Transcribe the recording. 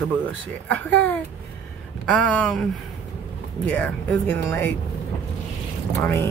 The bullshit. Okay. Yeah, it's getting late. I mean,